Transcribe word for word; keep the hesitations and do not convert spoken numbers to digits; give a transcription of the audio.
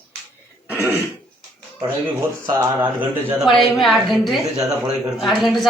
पढ़ाई भी बहुत सा- आठ आठ घंटे ज़्यादा। पढ़ाई में आठ घंटे। ज़्यादा पढ़ाई करती। आठ घंटे।